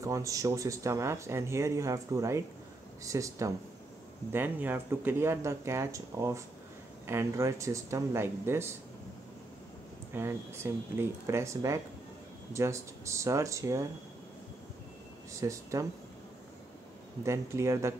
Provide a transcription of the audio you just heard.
On show system apps, and here you have to write system. Then you have to clear the cache of Android system like this and simply press back. Just search here system, then clear the